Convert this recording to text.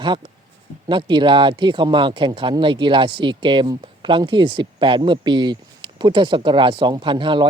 พัก นักกีฬาที่เข้ามาแข่งขันในกีฬาซีเกมครั้งที่ 18 เมื่อปีพุทธศักราช